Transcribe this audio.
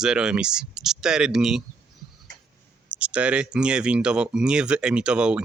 Zero emisji. 4 dni. 4 nie wyemitował.